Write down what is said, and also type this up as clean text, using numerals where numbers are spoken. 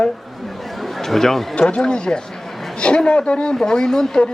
조정. 조정이지. 신하들이 모이는 뜰이.